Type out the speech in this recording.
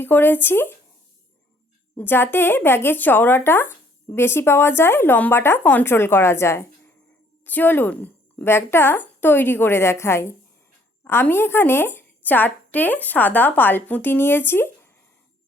করেছি যাতে ব্যাগের চওড়াটা বেশি পাওয়া যায়, লম্বাটা কন্ট্রোল করা যায়। চলুন ব্যাগটা তৈরি করে দেখাই। আমি এখানে চারটে সাদা পালপুঁতি নিয়েছি।